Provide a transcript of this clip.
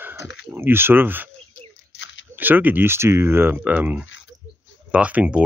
You sort of get used to life being boring.